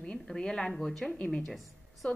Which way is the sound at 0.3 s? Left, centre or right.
Centre.